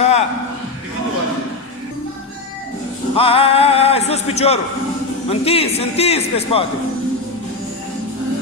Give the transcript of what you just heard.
Hai, hai, hai, hai, sus piciorul. Întins, întins pe spate.